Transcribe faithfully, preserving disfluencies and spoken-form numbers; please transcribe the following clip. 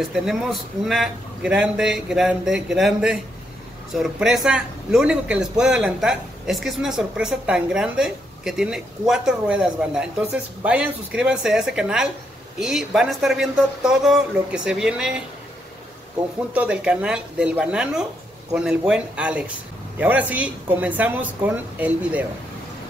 Tenemos una grande, grande, grande sorpresa. Lo único que les puedo adelantar es que es una sorpresa tan grande que tiene cuatro ruedas, banda. Entonces vayan, suscríbanse a ese canal y van a estar viendo todo lo que se viene conjunto del canal del Banano con el buen Alex. Y ahora sí, comenzamos con el video.